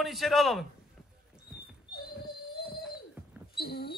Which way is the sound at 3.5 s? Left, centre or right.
Left.